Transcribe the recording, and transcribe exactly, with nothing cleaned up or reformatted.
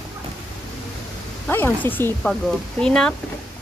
Ay, ang sisipag oh. Clean up.